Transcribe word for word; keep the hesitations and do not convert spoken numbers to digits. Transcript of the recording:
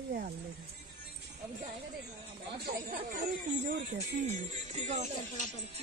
ये हाल देखो। अब जाएगा देखना वहाँ बैठ जाएगा। अरे कमजोर कैसे हैं ये?